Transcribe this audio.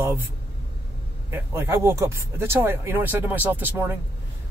Love, like I woke up, that's how I, you know what I said to myself this morning?